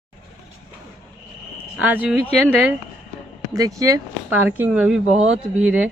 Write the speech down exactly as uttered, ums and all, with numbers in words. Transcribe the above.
आज वीकेंड है, देखिए पार्किंग में भी बहुत भीड़ है।